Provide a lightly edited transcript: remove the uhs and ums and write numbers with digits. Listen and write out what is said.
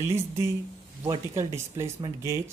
Release the vertical displacement gauge.